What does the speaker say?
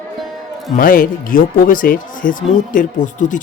মায়ের গৃহপ্রবেশের শেষ মুহূর্তের প্রস্তুতি।